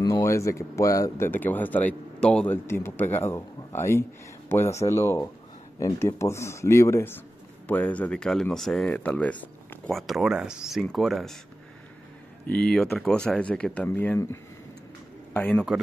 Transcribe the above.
No es de que vas a estar ahí todo el tiempo pegado ahí. Puedes hacerlo en tiempos libres. Puedes dedicarle, no sé, tal vez 4 horas, 5 horas. Y otra cosa es de que también ahí no corres.